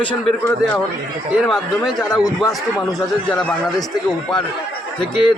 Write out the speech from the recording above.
বের করে দেওয়া হল। এর মাধ্যমে যারা উদ্বাস্তু মানুষ আছেন, যারা বাংলাদেশ থেকে ওপার থেকে।